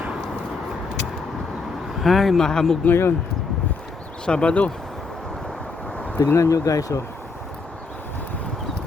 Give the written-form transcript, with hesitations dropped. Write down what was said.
Ay, mahamog ngayon. Sabado. Tignan nyo guys, oh.